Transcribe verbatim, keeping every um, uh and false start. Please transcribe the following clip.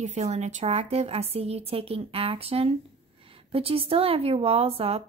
You're feeling attractive. I see you taking action, but you still have your walls up.